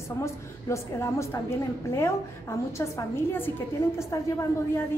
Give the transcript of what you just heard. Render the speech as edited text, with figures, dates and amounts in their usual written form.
Somos los que damos también empleo a muchas familias y que tienen que estar llevando día a día.